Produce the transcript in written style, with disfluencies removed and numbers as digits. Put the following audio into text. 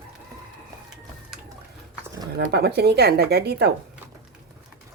Ha, nampak macam ni kan? Dah jadi tau.